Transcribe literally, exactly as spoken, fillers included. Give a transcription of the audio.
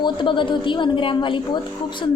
पोत बघत होती, वन ग्रॅमवाली पोत खूप सुंदर.